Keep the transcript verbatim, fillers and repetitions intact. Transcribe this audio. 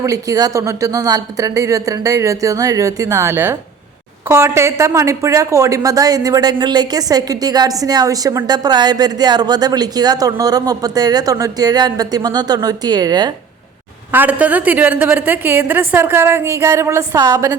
വിളിക്കുക തൊണ്ണൂറ്റൊന്ന് നാൽപ്പത്തിരണ്ട് ഇരുപത്തിരണ്ട് എഴുപത്തിയൊന്ന് എഴുപത്തി നാല്. കോട്ടയത്ത് മണിപ്പുഴ, കോടിമത എന്നിവിടങ്ങളിലേക്ക് സെക്യൂരിറ്റി ഗാർഡ്സിനെ ആവശ്യമുണ്ട്. പ്രായപരിധി അറുപത്. വിളിക്കുക തൊണ്ണൂറ് മുപ്പത്തേഴ് തൊണ്ണൂറ്റിയേഴ് അൻപത്തിമൂന്ന് തൊണ്ണൂറ്റിയേഴ്. അടുത്തത് തിരുവനന്തപുരത്ത് കേന്ദ്ര സർക്കാർ അംഗീകാരമുള്ള സ്ഥാപന.